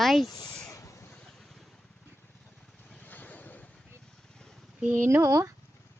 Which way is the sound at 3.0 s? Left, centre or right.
Left.